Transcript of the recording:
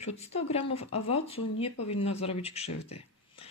Wśród 100 gramów owocu nie powinno zrobić krzywdy.